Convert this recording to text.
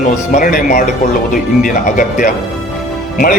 ಸ್ಮರಣೆ ಮಾಡಿಕೊಳ್ಳುವುದು ಇಂದಿನ ಅಗತ್ಯ. ಮಳೆ.